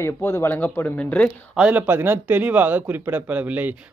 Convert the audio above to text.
எப்போது வழங்கப்படும் என்று அதில் பார்த்தீங்கன்னா தெளிவாக குறிப்பிடப்படவில்லை.